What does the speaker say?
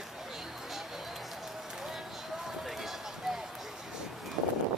Thank you.